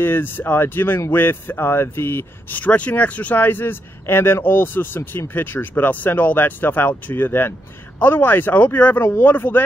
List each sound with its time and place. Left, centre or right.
0.0 s speech: left
2.6 s speech: left